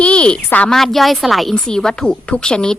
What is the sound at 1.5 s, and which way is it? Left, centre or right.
A woman's voice, centre.